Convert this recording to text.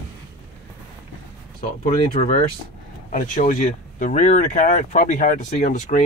So put it into reverse and it shows you the rear of the car. It's probably hard to see on the screen.